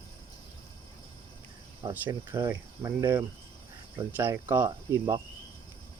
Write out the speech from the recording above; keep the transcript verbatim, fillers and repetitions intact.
เอาเช่นเคยเหมือนเดิม สนใจก็ inbox.